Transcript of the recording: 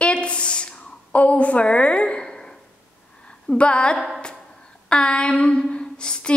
It's over, but I'm still.